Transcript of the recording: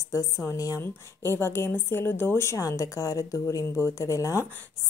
දොස් සෝනියම් ඒ වගේම සියලු දෝෂ අන්ධකාර දූරින් භූත වෙලා.